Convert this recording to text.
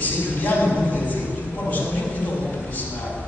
Se chiudiamo i buchi del secchio, poi possiamo riempirlo con una bellissima acqua.